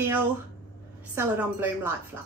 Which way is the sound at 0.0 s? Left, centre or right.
Centre.